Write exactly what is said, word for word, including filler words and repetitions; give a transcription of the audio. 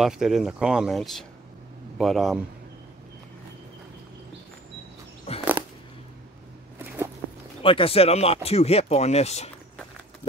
Left it in the comments, but um, like I said, I'm not too hip on this.